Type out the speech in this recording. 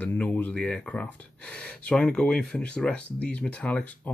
The nose of the aircraft. So I'm going to go away and finish the rest of these metallics.